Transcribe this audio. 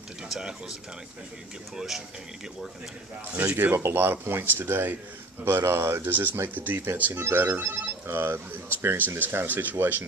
D tackles to kind of get push and get working there. I know you gave up a lot of points today, but does this make the defense any better, experiencing this kind of situation?